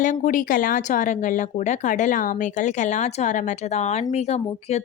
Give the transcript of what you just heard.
பழங்குடி கலாச்சாரங்களில் கூட கடல் ஆமைகள் கலாச்சாரமற்றது ஆன்மீக முக்கிய.